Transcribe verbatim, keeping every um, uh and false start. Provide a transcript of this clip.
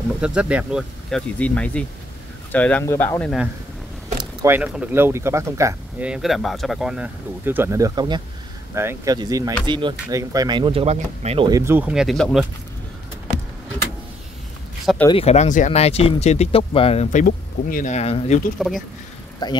Nội thất rất đẹp luôn, keo chỉ zin, máy zin. Trời đang mưa bão nên là quay nó không được lâu thì các bác thông cảm. Nhưng em cứ đảm bảo cho bà con đủ tiêu chuẩn là được các bác nhé. Đấy, keo chỉ zin, máy zin luôn. Đây em quay máy luôn cho các bác nhé. Máy nổ êm ru không nghe tiếng động luôn. Sắp tới thì khả năng sẽ live stream trên TikTok và Facebook cũng như là YouTube các bác nhé. Tại nhà.